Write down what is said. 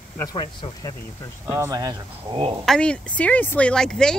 That's why it's so heavy. Oh, my hands are cold. I mean, seriously, like they